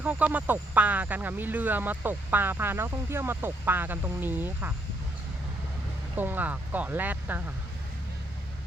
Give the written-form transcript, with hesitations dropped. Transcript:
เขาก็มาตกปลากันค่ะ มีเรือมาตกปลาพานักท่องเที่ยวมาตกปลากันตรงนี้ค่ะ ตรงเกาะแรดนะคะ